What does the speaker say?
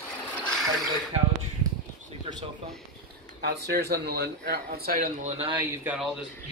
Hardwood couch, sleeper sofa. Outside on the lanai, you've got all this.